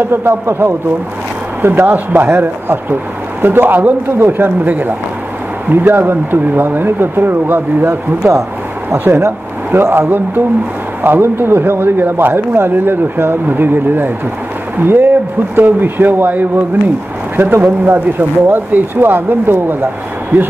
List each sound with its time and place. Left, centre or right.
0.0 s speech: right
1.8 s a man's voice: right